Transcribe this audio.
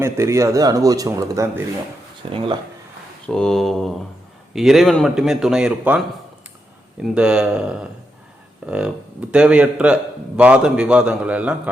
தெரியாது, அனுபவிச்சவங்களுக்கு தான் தெரியும். சரிங்களா? ஸோ இறைவன் மட்டுமே துணை இருப்பான். இந்த தேவையற்ற வாதம் விவாதங்கள் எல்லாம்.